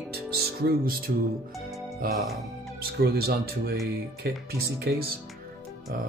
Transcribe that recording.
Screws to screw this onto a PC case.